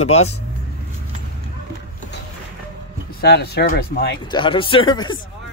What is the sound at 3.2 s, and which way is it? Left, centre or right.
Speech, left.